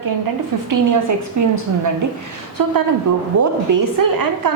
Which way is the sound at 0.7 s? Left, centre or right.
Right.